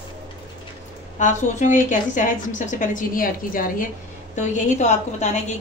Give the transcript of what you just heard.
आप सोचोगे ये कैसी चाय है जिसमें सबसे पहले चीनी ऐड की जा रही है, तो यही तो आपको बताना है कि।